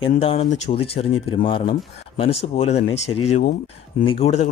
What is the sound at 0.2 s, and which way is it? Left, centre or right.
Speech, left.